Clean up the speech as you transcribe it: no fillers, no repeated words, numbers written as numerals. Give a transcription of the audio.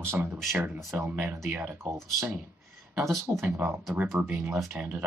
Something that was shared in the film Man in the Attic all the same. Now, this whole thing about the Ripper being left-handed,